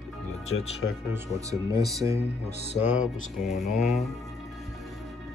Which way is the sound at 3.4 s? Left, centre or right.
Centre.